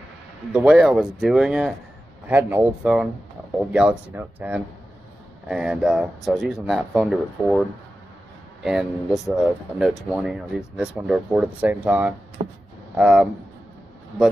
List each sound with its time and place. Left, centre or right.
0.5 s speech: centre
8.6 s speech: centre
12.4 s speech: right
12.9 s speech: centre